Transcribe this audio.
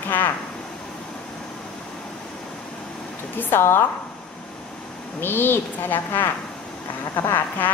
ค่ะ จุดที่2มีดใช่แล้วค่ะกากบาทค่ะ